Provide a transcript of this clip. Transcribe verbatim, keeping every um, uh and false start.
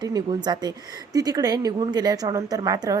निघून जाते. ती तिकडे निघून गेल्याच्या नंतर मात्र.